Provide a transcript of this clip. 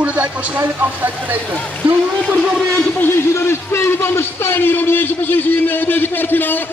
Moelendijk waarschijnlijk afscheid gaan nemen. De Wolters op de eerste positie, dat is Davy van der Stijn hier op de eerste positie in deze kwartfinale.